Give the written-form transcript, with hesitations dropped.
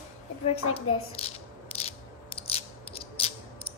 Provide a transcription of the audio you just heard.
It works like this.